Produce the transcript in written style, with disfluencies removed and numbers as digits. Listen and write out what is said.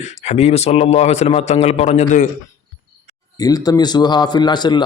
ഹബീബ് സല്ലല്ലാഹു അലൈഹി വസല്ലമ തങ്ങൾ പറഞ്ഞത്, ഇൽതമിസുഹാ ഫിൽ അശ്റിൽ.